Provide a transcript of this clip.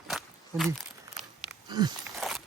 Phundi.